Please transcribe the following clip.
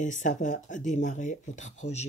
Et ça va démarrer votre projet.